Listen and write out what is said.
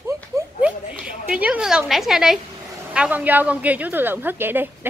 Kêu chú Tư Lùn đẩy xe đi. Đâu con vô con kêu chú Tư Lùn thức dậy đi.